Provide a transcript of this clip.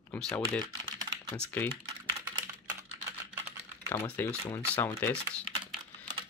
Cum se aude când scrii. Cam asta este un sound test.